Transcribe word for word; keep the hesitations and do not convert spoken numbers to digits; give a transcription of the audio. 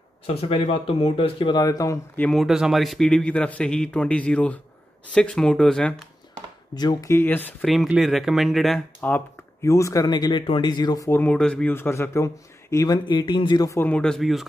सबसे पहली बात तो मोटर्स की बता देता हूँ। ये मोटर्स हमारी स्पीडी की तरफ से ही twenty zero six Motors हैं, जो कि इस फ्रेम के लिए रिकमेंडेड हैं। आप यूज़ करने के लिए twenty zero four Motors भी यूज़ कर सकते हो, even eighteen zero four motors भी यूज़।